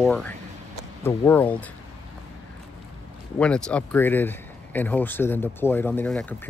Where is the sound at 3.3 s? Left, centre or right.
Centre.